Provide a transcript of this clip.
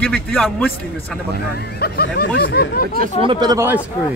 Give it to you. I'm Muslim, you son of a gun. I'm Muslim. I just want a bit of ice cream.